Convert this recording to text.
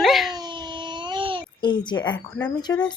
এই যে এখন আমি চলে।